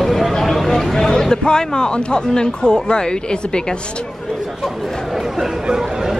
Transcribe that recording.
The Primark on Tottenham Court Road is the biggest.